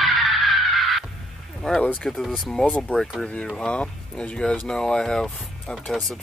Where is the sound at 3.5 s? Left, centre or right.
Left.